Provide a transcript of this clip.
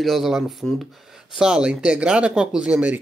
Lá no fundo. Sala integrada com a cozinha americana.